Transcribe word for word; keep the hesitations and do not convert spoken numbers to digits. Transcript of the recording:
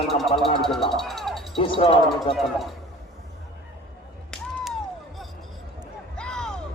పల్నాడు జిల్లా. తీసుకురావాలి మీ జతను.